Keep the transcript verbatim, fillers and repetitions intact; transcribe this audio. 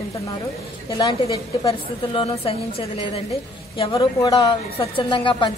ఉంటున్నారు. ఇలాంటిది ఎట్టి పరిస్థితుల్లోనూ సహించేది లేదండి. ఎవరు కూడా స్వచ్ఛందంగా పంచ.